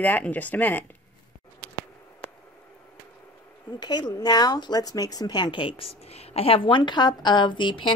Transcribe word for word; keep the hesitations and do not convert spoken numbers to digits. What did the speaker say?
That in just a minute. Okay, now let's make some pancakes. I have one cup of the pancake.